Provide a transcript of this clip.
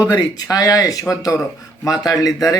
ಸೋದರಿ ಛಾಯಾ ಯಶವಂತ್ ಅವರು ಮಾತಾಡಲಿದ್ದಾರೆ.